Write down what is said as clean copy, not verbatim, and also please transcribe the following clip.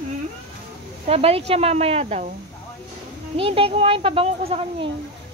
Balik siya mamaya daw. Hinihintay ko nga yung pabango ko sa kanya eh.